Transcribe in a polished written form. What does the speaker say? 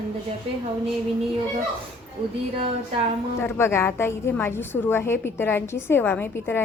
जपे हवने विनियोग उदीर ताम. तर बघा, आता इथे माझी सुरू आहे पितरांची सेवा. मी पितरां.